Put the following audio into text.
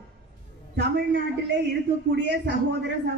தமிழ்நாட்டிலே இருக்கக்கூடிய சகோதர.